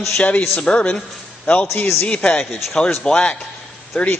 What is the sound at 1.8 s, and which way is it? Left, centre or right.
Speech, left.